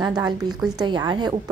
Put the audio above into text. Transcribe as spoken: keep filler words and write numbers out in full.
दाल बिल्कुल तैयार है। ऊपर।